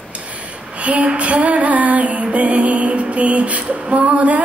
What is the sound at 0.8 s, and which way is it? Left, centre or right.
Music, right.